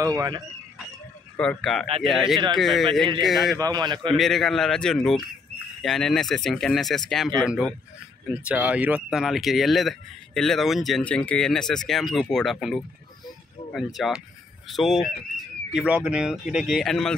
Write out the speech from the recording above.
ಬಹುಮಾನ ಕೊರ್ಕ ಎಂಕ್ ಬಹುಮಾನ. ಬೇರೆ ಕನ್ನ ರಜೆ ಉಂಡು. ಯಾನ್ NSS ಎಂಕ್ NSS camp ಉಂಡು. ಅಂಚ 24 ಎಲ್ಲೆದ ಎಲ್ಲೆದ ಒಂಜಿ ಅಂಚ ಎಂಕ್ NSS camp ಪೋಡಾಪುಂಡು ಅಂಚ. ಸೊ ಈ ವ್ಲಾಗ್ನ ಇಡೆಗೆ ಎಂಡ್.